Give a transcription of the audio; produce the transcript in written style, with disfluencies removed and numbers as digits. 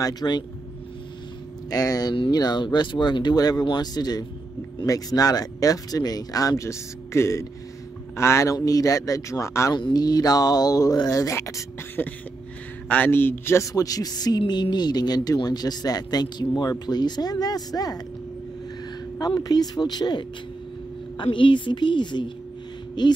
My drink and, you know, rest of work and do whatever it wants to do. Makes not a F to me. I'm just good. I don't need that drama. I don't need all of that. I need just what you see me needing and doing just that. Thank you more, please. And that's that. I'm a peaceful chick. I'm easy peasy.